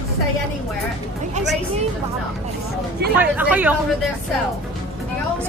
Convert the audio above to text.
Say anywhere, Ay, ice cream. Ako yung Cover themselves. The only